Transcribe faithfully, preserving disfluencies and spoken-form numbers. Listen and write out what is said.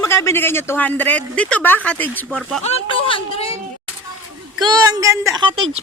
Magkano binigay niyo? two hundred? Dito ba? Cottage four po? Ano two hundred? Ko, ang ganda. Cottage.